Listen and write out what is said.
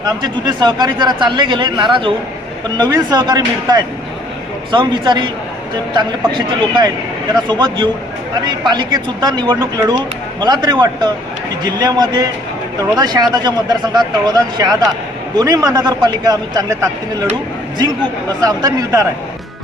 आमचे जुने सहकारी जरा चालले गेले नाराज होऊन, पण नवीन सहकारी मिळत आहेत. समविचारी जे चांगले पक्षाचे लोक आहेत त्यांना सोबत घेऊ आणि पालिकेतसुद्धा निवडणूक लढू. मला तरी वाटतं की जिल्ह्यामध्ये तळोदा शहादाच्या मतदारसंघात तळोदा आणि शहादा दोन्ही महानगरपालिका आम्ही चांगल्या ताकदीने लढू, जिंकू असा आमचा निर्धार आहे.